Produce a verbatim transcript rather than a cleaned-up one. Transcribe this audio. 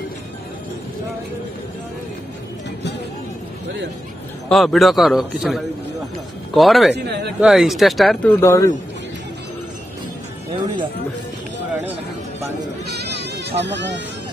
ହଁ, ଭିଡ଼ିଓ କର, କିଛି ନାହିଁ, କର ବେ। ତୁ ଇନଷ୍ଟା ଷ୍ଟାର, ତୁ ଡରିବୁ।